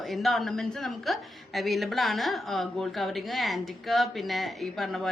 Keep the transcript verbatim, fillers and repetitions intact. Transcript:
എന്ത് ഓർണമെന്റ്സ് നമുക്ക് അവൈലബിൾ ആണ്. Gold covering, antique, പിന്നെ ഈ പറഞ്ഞ പോലെ.